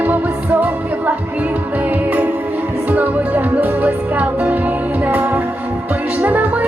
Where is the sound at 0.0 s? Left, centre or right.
Right.